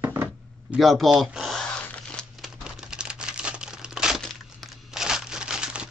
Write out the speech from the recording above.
You got it, Paul.